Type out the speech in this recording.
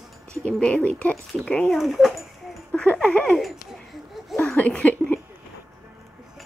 She can barely touch the ground. Oh my goodness.